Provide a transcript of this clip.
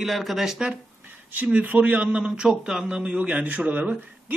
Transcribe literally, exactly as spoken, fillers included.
Arkadaşlar, şimdi soruyu anlamanın çok da anlamı yok yani şuralar var.